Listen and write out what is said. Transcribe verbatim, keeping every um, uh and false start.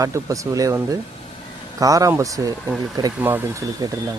நாட்டு பசுவிலே வந்து காராம்பசு எங்களுக்கு கிடைக்குமா அப்படின்னு சொல்லி கேட்டிருந்தாங்க.